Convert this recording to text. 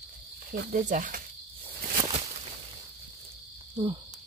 เห็ดเด้อจ้ะ นี่